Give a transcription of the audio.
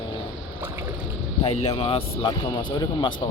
টাইল্লা মাছ, লাক্ষা মাছ, ওইরকম মাছ পাওয়া।